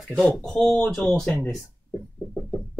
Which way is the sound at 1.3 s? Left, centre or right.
Centre.